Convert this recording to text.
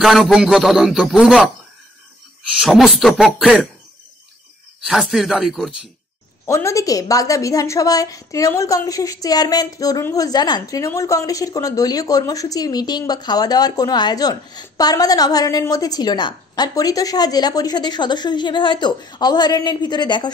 পুঙ্খানুপুঙ্খ তদন্ত পূর্বক সমস্ত পক্ষের শাস্তির দাবি করছি। অন্যদিকে বাগদা বিধানসভায় তৃণমূল কংগ্রেসের চেয়ারম্যান তরুণ ঘোষ জানান, তৃণমূল কংগ্রেসের কোনো দলীয় কর্মসূচি, মিটিং বা খাওয়া দাওয়ার কোনো আয়োজন পারমাদান অভয়ারণ্যের মধ্যে ছিল না। আর পরিতোষ সাহা জেলা পরিষদের সদস্য হিসেবে হয়তো অভয়ারণ্যের ভিতরে দেখা।